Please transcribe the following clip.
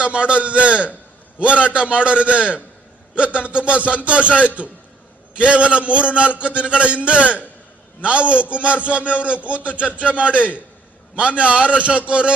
ಮಾಡೋದಿದೆ, ಹೋರಾಟ ಮಾಡೋರಿದೆ. ಇವತ್ತು ನನಗೆ ತುಂಬಾ ಸಂತೋಷ ಆಯಿತು. ಕೇವಲ 3-4 ದಿನಗಳ ಹಿಂದೆ ನಾವು ಕುಮಾರಸ್ವಾಮಿ ಅವರು ಕೂತು ಚರ್ಚೆ ಮಾಡಿ ಮಾನ್ಯ ಆರ್ ಅಶೋಕ್ ಅವರು.